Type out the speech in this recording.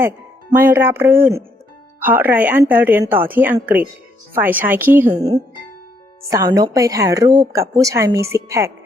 กๆ ไม่ราบรื่น เพราะไรอันไปเรียนต่อที่อังกฤษ ฝ่ายชายขี้หึง สาวนกไปถ่ายรูปกับผู้ชายมีซิกแพค